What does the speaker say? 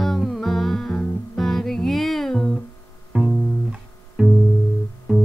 About you.